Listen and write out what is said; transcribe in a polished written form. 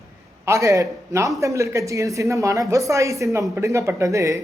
ஆக நாம் தமிழர் கட்சியின் சின்னமான விவசாயி சின்னம் பிடுங்கப்பட்டது.